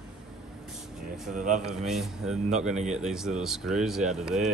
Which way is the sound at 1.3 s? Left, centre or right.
Right.